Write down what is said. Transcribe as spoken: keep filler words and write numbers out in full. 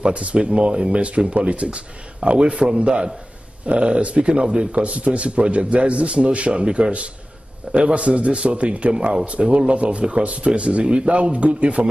Participate more in mainstream politics. Away from that, uh, speaking of the constituency project, there is this notion, because ever since this whole thing came out, a whole lot of the constituencies, without good information,